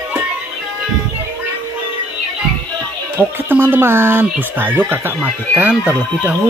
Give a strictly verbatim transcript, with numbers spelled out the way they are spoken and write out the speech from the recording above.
Oke teman-teman, bus Tayo kakak matikan terlebih dahulu.